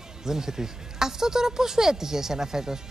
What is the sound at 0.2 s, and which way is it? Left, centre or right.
A man's voice, centre.